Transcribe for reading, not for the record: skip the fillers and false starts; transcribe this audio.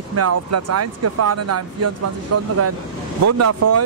Mehr auf Platz 1 gefahren in einem 24-Stunden-Rennen. Wundervoll.